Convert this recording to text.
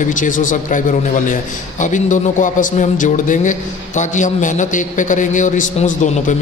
भी 600 सब्सक्राइबर होने वाले हैं। अब इन दोनों को आपस में हम जोड़ देंगे ताकि हम मेहनत एक पे करेंगे और रिस्पॉन्स दोनों पे।